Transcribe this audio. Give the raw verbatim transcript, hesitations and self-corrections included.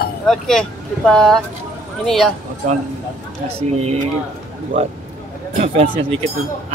Oke, kita ini ya. Kasih buat fansnya sedikit tuh.